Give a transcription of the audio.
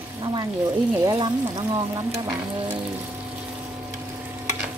Nó mang nhiều ý nghĩa lắm mà nó ngon lắm các bạn ơi.